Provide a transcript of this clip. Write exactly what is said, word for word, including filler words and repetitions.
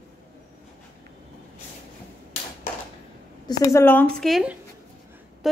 This is a long scale.